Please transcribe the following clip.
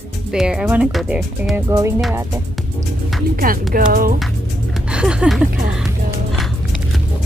There, I wanna go there. Are you going there, ate? You can't go. You can't go.